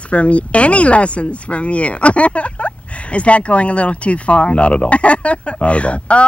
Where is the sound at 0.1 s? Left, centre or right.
Left.